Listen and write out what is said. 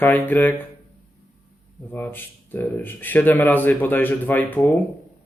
KY 2, 4, 7 razy bodajże 2,5.